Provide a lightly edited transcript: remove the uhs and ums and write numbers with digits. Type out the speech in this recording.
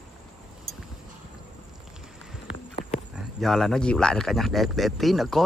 Giờ là nó dịu lại rồi cả nhà, để tí nữa cố.